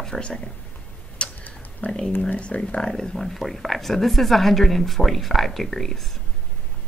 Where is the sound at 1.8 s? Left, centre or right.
Left.